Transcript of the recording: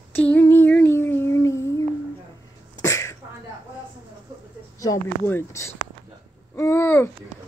Find out what else I'm gonna put with this. Zombie woods. Ugh.